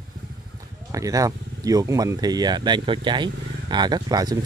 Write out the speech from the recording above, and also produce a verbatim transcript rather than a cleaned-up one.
Anh chị thấy không? Dừa của mình thì đang cho trái à, rất là xinh.